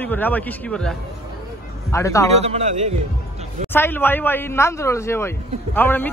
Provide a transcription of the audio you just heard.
भर रहा भाई, किसकी भर रहा है? अरे तो वीडियो तो बना देंगे। साहिल भाई, भाई नांदरोल से भाई अपने।